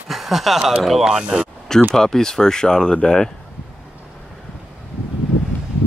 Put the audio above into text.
Go on now. Drew Puppy's first shot of the day.